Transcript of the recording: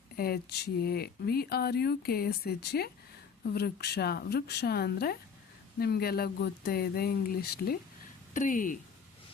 HA, VRUKSHA, ವೃಕ್ಷ. ವೃಕ್ಷ ಅಂದರೆ ನಿಮಗೆಲ್ಲ ಗೊತ್ತೇ ಇದೆ, ಇಂಗ್ಲೀಷ್ಲಿ ಟ್ರೀ.